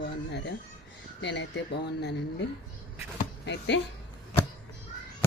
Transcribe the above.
బాగున్నారా? నేనైతే బాగున్నానండి. అయితే.